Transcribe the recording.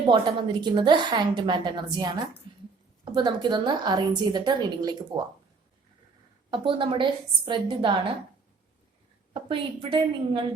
Bottom വന്നിരിക്കുന്നത് hanged man എനർജിയാണ്. അപ്പോൾ നമുക്കിതൊന്ന് അറേഞ്ച് ചെയ്തിട്ട് റീഡിങ്ങിലേക്ക് പോവാം. അപ്പോൾ നമ്മുടെ സ്പ്രെഡ് ഇതാണ്. അപ്പോൾ ഇവിടെ നിങ്ങളുടെ